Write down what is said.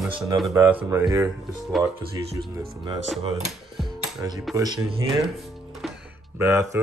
There's another bathroom right here. It's locked because he's using it from that side. As you push in here, bathroom.